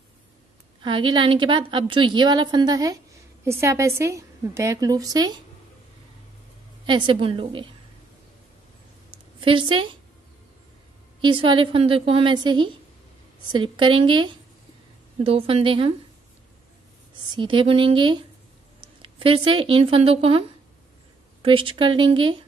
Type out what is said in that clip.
आगे लाने के बाद अब जो ये वाला फंदा है इसे आप ऐसे बैक लूप से ऐसे बुन लोगे। फिर से इस वाले फंदे को हम ऐसे ही स्लिप करेंगे, दो फंदे हम सीधे बुनेंगे। फिर से इन फंदों को हम ट्विस्ट कर लेंगे।